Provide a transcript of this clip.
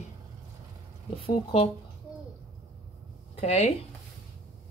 The full cup. Okay.